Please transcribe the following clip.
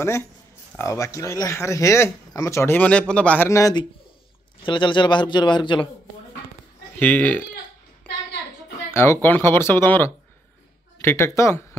ମାନେ ଆଉ ବାକି ରହିଲା, ଆରେ ହେ, ଆମ ଚଢ଼େଇ ମାନେ ଏପର୍ଯ୍ୟନ୍ତ ବାହାରି ନାହାନ୍ତି। ଚାଲ ଚାଲ ଚାଲ, ବାହାରକୁ ଚାଲ, ବାହାରକୁ ଚାଲ। ହେ, ଆଉ କ'ଣ ଖବର ସବୁ ତମର? ଠିକ୍ ଠାକ୍ ତ?